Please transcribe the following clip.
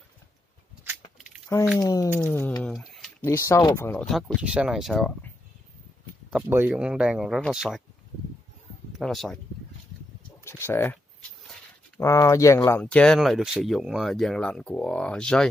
Đi sâu vào phần nội thất của chiếc xe này sao ạ? Tắp bi cũng đang còn rất là sạch, rất là sạch, sạch sẽ. Dàn lạnh trên lại được sử dụng dàn lạnh của J.